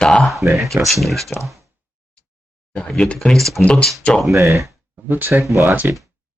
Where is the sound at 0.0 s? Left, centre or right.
Centre.